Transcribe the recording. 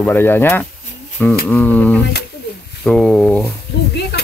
Barayanya. Tuh.